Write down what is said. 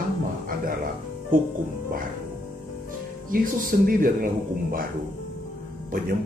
Adalah hukum baru. Yesus sendiri adalah hukum baru.